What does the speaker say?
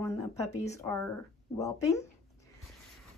When the puppies are whelping.